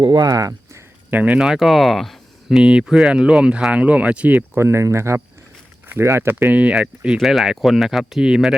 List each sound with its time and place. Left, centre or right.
0.3 s a sound: right
1.1 s speech: right
1.5 s speech: centre
2.5 s speech: centre
3.1 s speech: centre
4.5 s speech: right
6.4 s speech: right
6.7 s speech: centre